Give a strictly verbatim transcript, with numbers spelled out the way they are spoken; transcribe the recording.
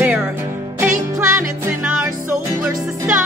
There are eight planets in our solar system.